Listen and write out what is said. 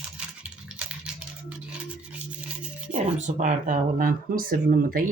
Yarım su bardağı olan mısır unumu da.